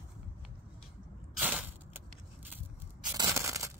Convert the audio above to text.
(no speech)